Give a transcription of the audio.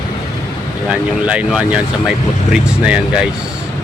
Yan yung line 1 yan sa may footbridge na yan guys.